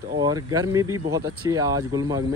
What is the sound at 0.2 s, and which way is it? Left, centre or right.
Speech, centre.